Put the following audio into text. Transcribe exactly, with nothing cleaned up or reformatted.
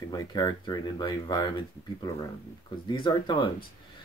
in my character, and in my environment and people around me. Because these are times.